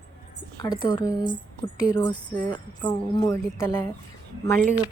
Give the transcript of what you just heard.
அடுத்து ஒரு குட்டி ரோஸு, அப்புறம் ஓமவல்லி தழை, மல்லிகை.